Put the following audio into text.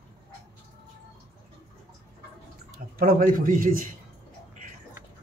அப்பளம் மாதிரி புரிஞ்சிருச்சு.